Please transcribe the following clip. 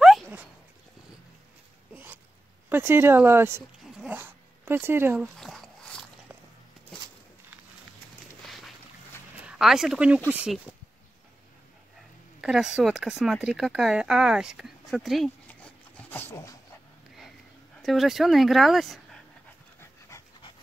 Ай! Потеряла Ася. Потеряла. Ася, только не укуси. Красотка, смотри какая. Аська, смотри. Ты уже все наигралась?